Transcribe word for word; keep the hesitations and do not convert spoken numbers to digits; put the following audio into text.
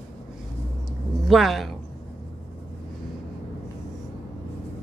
Wow.